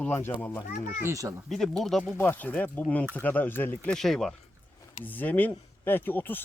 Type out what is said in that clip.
Kullanacağım Allah izin verirse. İnşallah. Bir de burada bu bahçede, bu mıntıkada özellikle şey var. Zemin belki 30